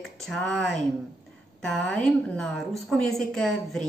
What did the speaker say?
Time. Time на русском языке.